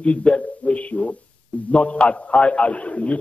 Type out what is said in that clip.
Debt ratio is not as high as it used.